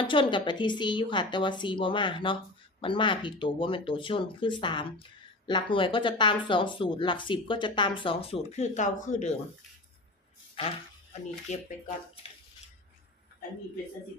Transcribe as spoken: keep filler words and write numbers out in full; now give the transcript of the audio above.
มันชนกันไปที่สี่อยู่ค่ะ แต่ว่าสี่บ่มาเนาะมันมาผิดตัวว่ามันตัวชนคือสาม หลักหน่วยก็จะตามสองสูตร หลักสิบก็จะตามสองสูตรคือเก่าคือเดิม อ่ะ อันนี้เก็บไปก่อน อันนี้เป็นสถิ